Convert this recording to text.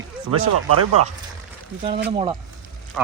സുമേഷ് പറയുമ്പോഴാ. ഈ കാണുന്നത് മുള.